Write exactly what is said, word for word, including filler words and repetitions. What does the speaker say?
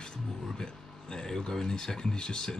The water a bit. There, he'll go in a second. He's just sitting.